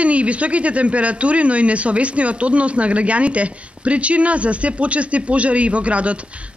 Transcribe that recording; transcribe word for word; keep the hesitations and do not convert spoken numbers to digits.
И високите температури, но и несовесниот однос на граѓаните, причина за се почести пожари и во градот.